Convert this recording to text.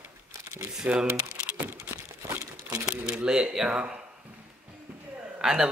You feel me? Completely lit, y'all. I never.